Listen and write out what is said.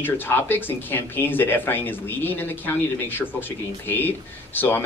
Major topics and campaigns that Efrain is leading in the county to make sure folks are getting paid. So I'm